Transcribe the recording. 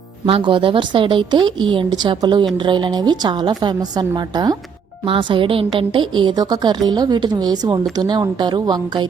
మా గోదావరి సైడ్ అయితే ఈ ఎండు చేపలు, ఎండు రొయ్యలు అనేవి చాలా ఫేమస్ అన్నమాట. మా సైడ్ ఏంటంటే ఏదో ఒక కర్రీలో వీటిని వేసి వండుతూనే ఉంటారు. వంకాయ.